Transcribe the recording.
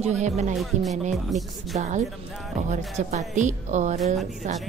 जो है बनाई थी मैंने मिक्स दाल और चपाती और साथ।